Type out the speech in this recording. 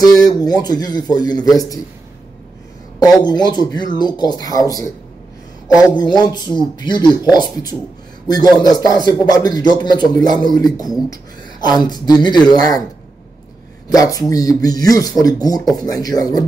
Say we want to use it for university, or we want to build low-cost housing, or we want to build a hospital. We go understand say probably the documents of the land are really good and they need a land that will be used for the good of Nigerians. But